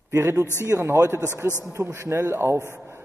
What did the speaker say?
Wir reduzieren heute das Christentum schnell auf